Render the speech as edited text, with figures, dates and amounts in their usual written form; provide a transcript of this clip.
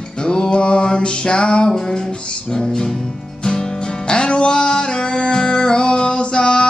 The warm showers spray and water rolls off.